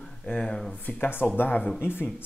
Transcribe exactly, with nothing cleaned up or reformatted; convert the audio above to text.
é, ficar saudável, enfim.